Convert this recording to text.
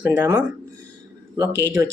కుందాము. 1 KG.